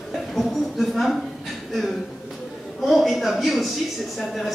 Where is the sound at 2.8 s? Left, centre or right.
Centre.